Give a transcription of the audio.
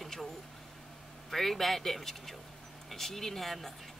Control. Very bad damage control. And she didn't have nothing.